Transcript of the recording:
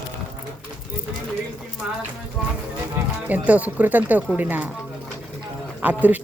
ఎంతో సుకృతంతో కూడిన అదృష్టం.